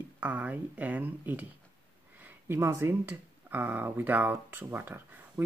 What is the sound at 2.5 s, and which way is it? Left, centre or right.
Speech, right.